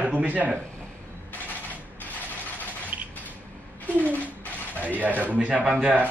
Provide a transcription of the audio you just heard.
Ada kumisnya nggak? Nah, iya, ada kumisnya apa enggak?